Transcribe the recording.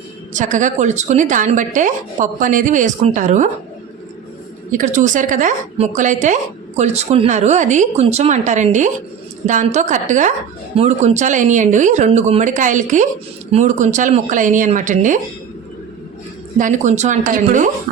చక్కగా కొలుచుకుని దాన్ని బట్టే పప్పు అనేది వేసుకుంటారు. ఇక్కడ చూసారు కదా, ముక్కలైతే కొలుచుకుంటున్నారు. అది కొంచెం అంటారండి. దాంతో కరెక్ట్గా 3 కుంచాలు అయినాయండి. 2 గుమ్మడికాయలకి 3 కుంచాలు ముక్కలు అయినాయి అనమాట అండి. దాన్ని కొంచెం అంటారండి. ఇప్పుడు.